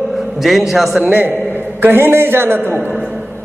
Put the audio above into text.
जैन शासन ने कहीं नहीं जाना तुमको।